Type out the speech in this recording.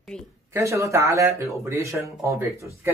كده دلوقتي على ال operation on vectors.